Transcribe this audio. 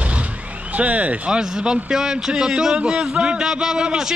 Cześć! Aż zwątpiłem, czy to tu, bo Ty, no nie wydawało mi się,